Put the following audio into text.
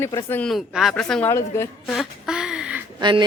પ્રસંગનું, આ પ્રસંગ વાળું જ ઘર. અને.